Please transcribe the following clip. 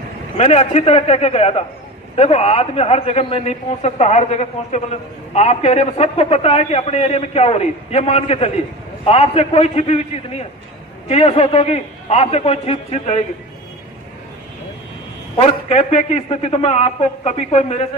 मैंने अच्छी तरह कह के गया था, देखो आज मैं हर जगह मैं नहीं पहुंच सकता, हर जगह कांस्टेबल आपके एरिया में सबको पता है कि अपने एरिया में क्या हो रही है, ये मान के चलिए। आपसे कोई छिपी हुई चीज नहीं है कि ये सोचो कि आपसे कोई छिप छिप जाएगी। और कैफे की स्थिति तो मैं आपको कभी कोई मेरे से।